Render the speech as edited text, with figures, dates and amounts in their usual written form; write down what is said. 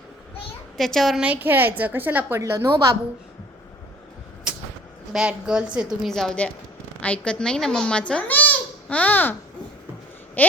त्याच्यावर नाही खेळायचं. कशाला पडलं? नो बाबू, बॅड गर्ल्स आहे तुम्ही. जाऊ द्या, ऐकत नाही ना मम्माचं. हां. ए.